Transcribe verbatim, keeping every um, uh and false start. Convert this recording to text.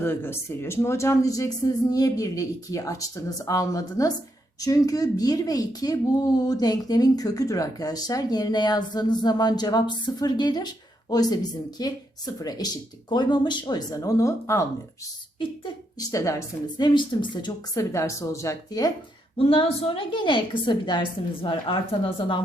Gösteriyor. Şimdi hocam diyeceksiniz, niye bir ile ikiyi açtınız, almadınız? Çünkü bir ve iki bu denklemin köküdür arkadaşlar. Yerine yazdığınız zaman cevap sıfır gelir. Oysa bizimki sıfıra eşitlik koymamış. O yüzden onu almıyoruz. Bitti. İşte dersimiz. Demiştim size çok kısa bir ders olacak diye. Bundan sonra gene kısa bir dersimiz var. Artan azalan.